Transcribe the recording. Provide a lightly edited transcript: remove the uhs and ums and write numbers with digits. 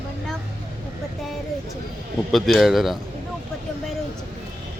37 37.5. ഇത് 39 വെച്ചിട്ടുണ്ട്.